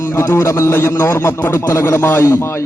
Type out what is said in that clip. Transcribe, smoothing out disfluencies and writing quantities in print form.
വിദൂരമല്ല എന്ന് ഓർമ്മപ്പെടുത്തലുകളുമായി.